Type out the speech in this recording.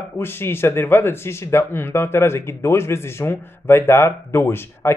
O x, a derivada de x dá 1. Então terás aqui 2 vezes 1 vai dar 2.